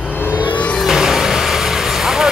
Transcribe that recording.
I heard.